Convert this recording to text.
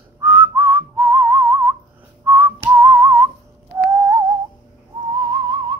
(no speech)